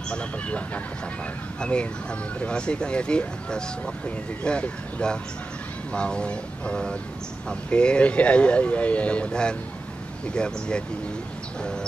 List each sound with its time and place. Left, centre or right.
0.1 s speech: centre